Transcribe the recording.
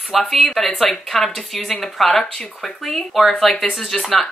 fluffy that it's like kind of diffusing the product too quickly, or if like this is just not